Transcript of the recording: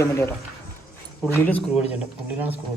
കേട്ടോ. ഉള്ളിൽ സ്ക്രൂ അടിച്ചിട്ടുണ്ട്, ഉള്ളിലാണ് സ്ക്രൂ.